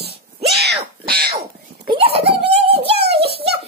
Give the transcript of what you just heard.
Мяу, мяу. Конечно, ты меня не делаешь, я.